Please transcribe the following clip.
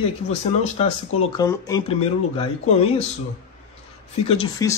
Que você não está se colocando em primeiro lugar. E com isso, fica difícil.